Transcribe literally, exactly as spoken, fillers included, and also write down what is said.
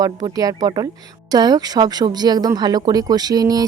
বটবটি আর পটল। যাই হোক, সব সবজি একদম ভালো করে কষিয়ে নিয়ে।